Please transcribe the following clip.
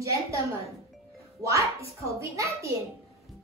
Gentlemen, what is COVID-19?